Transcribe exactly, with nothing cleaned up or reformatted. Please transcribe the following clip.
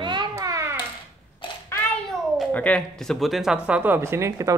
Merah. Ayo. Oke, disebutin satu-satu, habis ini kita.